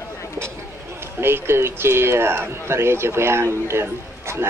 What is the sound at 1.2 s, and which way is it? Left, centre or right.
Speech, right.